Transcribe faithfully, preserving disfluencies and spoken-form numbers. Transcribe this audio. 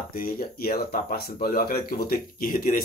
telha e ela tá passando por ali. Eu acredito que eu vou ter que retirar.